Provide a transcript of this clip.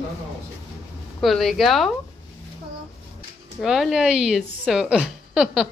Ficou legal? Olha isso.